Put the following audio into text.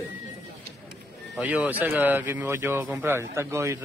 Ma io sai che mi voglio comprare il Tag Heuer.